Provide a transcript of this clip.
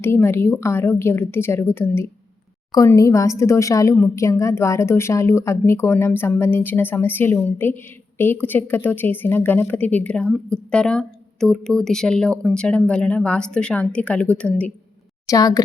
మరియు ఆరోగ్య వృద్ధి జరుగుతుంది. కొన్ని వాస్తుదోషాలు, ముఖ్యంగా ద్వారదోషాలు, అగ్నికోణం సంబంధించిన సమస్యలు ఉంటే టేకు చెక్కతో చేసిన గణపతి విగ్రహం ఉత్తర, తూర్పు దిశల్లో ఉంచడం వలన వాస్తుశాంతి కలుగుతుంది. జాగ్రత్త.